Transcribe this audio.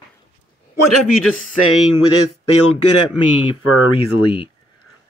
What have you just saying with this? They look good at me for easily.